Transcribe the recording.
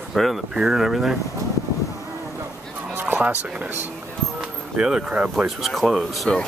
Right on the pier and everything. It's classicness. The other crab place was closed, so